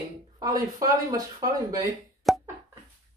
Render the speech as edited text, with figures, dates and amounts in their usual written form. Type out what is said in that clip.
Falem, falem, mas falem bem.